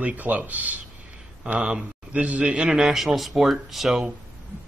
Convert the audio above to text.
Close. This is an international sport, so